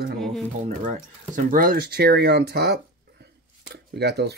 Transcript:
I don't know if I'm holding it right. Some Brothers Cherry on Top. We got those.